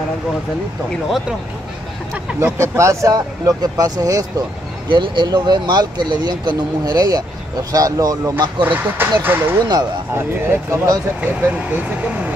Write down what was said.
Algo, Joselito. ¿Y lo otro? Lo que pasa es esto, que él lo ve mal que le digan que no mujer ella. O sea, lo más correcto es tener solo una, ¿verdad? Entonces, pero usted dice que mujer.